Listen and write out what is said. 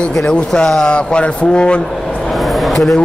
Que le gusta jugar al fútbol, que le